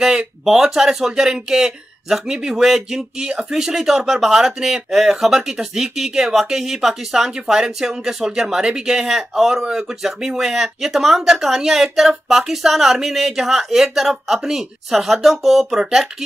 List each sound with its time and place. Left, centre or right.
0.5 s speech: centre